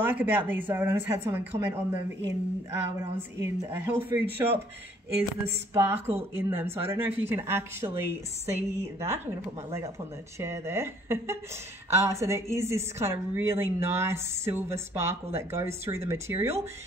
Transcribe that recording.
I like about these though, and I just had someone comment on them in when I was in a health food shop, is the sparkle in them. So I don't know if you can actually see that. I'm going to put my leg up on the chair there. So there is this kind of really nice silver sparkle that goes through the material.